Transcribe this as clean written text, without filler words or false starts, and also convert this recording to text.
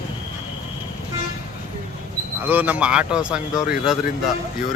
ಅದು ನಮ್ಮ ಆಟೋ ಸಂಘದವ್ರು ಇರೋದ್ರಿಂದ ಇವ್ರು.